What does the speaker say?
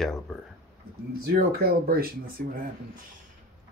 Caliper. Zero calibration. Let's see what happens.